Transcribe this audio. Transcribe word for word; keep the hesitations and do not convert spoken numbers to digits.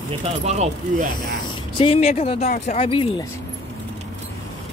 Ja sä varo pyörää. Siinä mie katson taakse, ai Villes.